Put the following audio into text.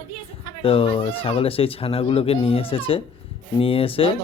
তো ছাগলের সেই ছানাগুলোকে নিয়ে এসেছে, নিয়ে এসে।